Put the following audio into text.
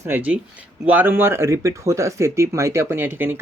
जी वारंवार रिपीट होत असते ती माहिती आपण या ठिकाणी.